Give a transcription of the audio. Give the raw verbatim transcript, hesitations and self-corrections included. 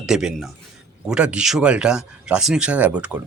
দেবেন না। গোটা গ্রীষ্মকালটা রাসায়নিক সার অ্যাভয়েড করবেন।